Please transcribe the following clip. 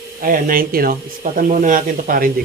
Ayan, 90, no? Ispatan muna natin to para hindi.